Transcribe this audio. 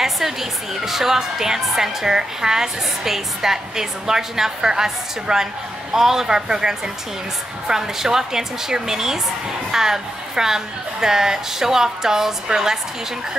SODC, the Show Off Dance Center, has a space that is large enough for us to run all of our programs and teams, from the Show Off Dance and Cheer Minis, from the Show Off Dolls Burlesque Fusion